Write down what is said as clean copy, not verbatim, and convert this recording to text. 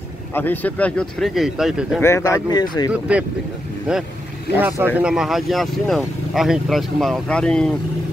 Às vezes você perde outro freguês, tá entendendo? É verdade mesmo aí, do tempo, né? E já trazendo amarradinha assim não. A gente traz com o maior carinho.